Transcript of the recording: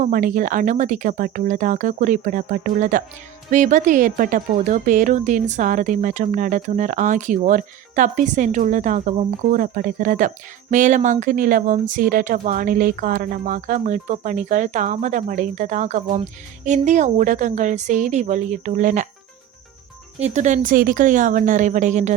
மருத்துவமனையில் அனுமதிக்கப்பட்டுள்ளதாக குறிப்பிடப்பட்டுள்ளது. விபத்து ஏற்பட்ட போது பேருந்தின் சாரதி மற்றும் நடத்துனர் ஆகியோர் தப்பி சென்றுள்ளதாகவும் கூறப்படுகிறது. மேலும் அங்கு நிலவும் சீரற்ற வானிலை காரணமாக மீட்பு பணிகள் தாமதமடைந்ததாகவும் இந்திய ஊடகங்கள் செய்தி வெளியிட்டுள்ளன. இத்துடன் செய்திகள் யாவும் நிறைவடைகின்றது.